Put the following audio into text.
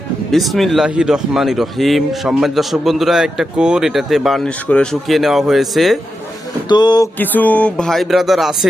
বিসমিল্লাহির রহমানির রহিম। সম্মানিত দর্শক বন্ধুরা, একটা কোর এটাতে বার্নিশ করে শুকিয়ে নেওয়া হয়েছে। তো কিছু ভাই ব্রাদার আছে।